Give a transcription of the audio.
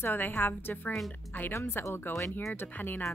So they have different items that will go in here depending on